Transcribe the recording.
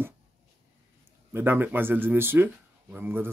Medam, medmwazèl e mesye, mwen m gentan.